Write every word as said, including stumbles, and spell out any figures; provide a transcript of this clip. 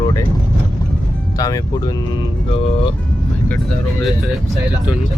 Road आहे. तर आम्ही पुढून जो इकडचा रोड येतोय तिथून.